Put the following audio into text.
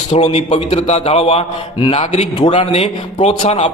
સ્થળોની પવિત્રતા જાળવવા નાગરિક જોડાણને પ્રોત્સાહન.